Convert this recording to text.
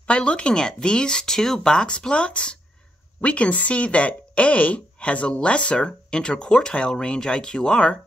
By looking at these two box plots, we can see that A has a lesser interquartile range IQR